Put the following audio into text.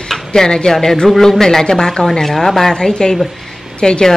Giờ này, giờ để lưu này lại cho ba coi nè. Đó, ba thấy chay chay chưa?